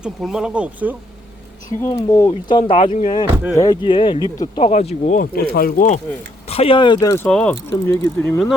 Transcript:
좀 볼만한 건 없어요? 지금 뭐 일단 나중에 배기에 립도 떠가지고 또 달고 타이어에 대해서 좀 얘기 드리면은.